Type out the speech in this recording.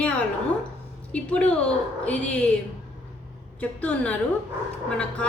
వాళ్ళము. ఇప్పుడు ఇది చెప్తూ ఉన్నారు మన.